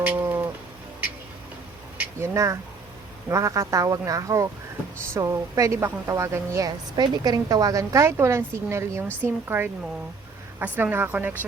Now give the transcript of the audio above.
Yun na. Makakatawag na ako. So, pwede ba akong tawagan? Yes. Pwede ka rin tawagan kahit walang signal yung SIM card mo. As long nakakonect siya.